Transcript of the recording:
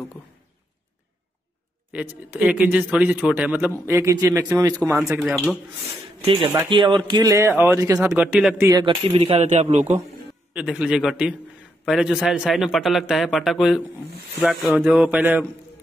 को। तो 1 इंच से थोड़ी सी छोट है, मतलब 1 इंच मैक्सिमम इसको मान सकते हैं आप लोग, ठीक है। बाकी और कील है और इसके साथ गट्टी लगती है, गट्टी भी दिखा देते हैं आप लोगों को। ये देख लीजिए गट्टी, पहले जो साइड में पट्टा लगता है, पट्टा को पूरा जो पहले।